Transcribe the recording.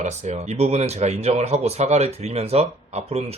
알았어요. 이 부분은 제가 인정을 하고 사과를 드리면서 앞으로는